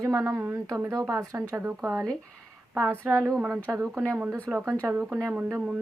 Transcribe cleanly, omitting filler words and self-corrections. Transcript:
మనం 9వ పాసురం చదువుకోవాలి. పాసురాలు మనం చదువుకునే ముందు, శ్లోకం చదువుకునే ముందు.